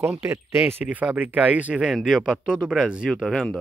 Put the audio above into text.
Competência de fabricar isso e vendeu para todo o Brasil, tá vendo?